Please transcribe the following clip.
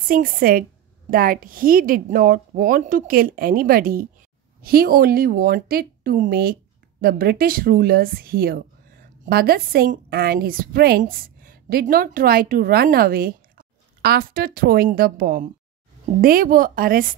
Singh said that he did not want to kill anybody. He only wanted to make the British rulers hear. Bhagat Singh and his friends did not try to run away after throwing the bomb. They were arrested.